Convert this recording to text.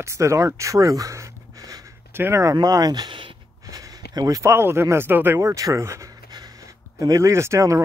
That aren't true to enter our mind, and we follow them as though they were true, and they lead us down the